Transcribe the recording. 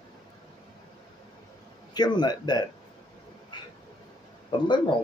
Given that the liberal